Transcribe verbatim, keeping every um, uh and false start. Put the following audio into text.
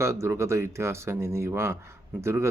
ದುರ್ಗದ ಇತಿಹಾಸ ನೆನೆಯುವ ದುರ್ಗ.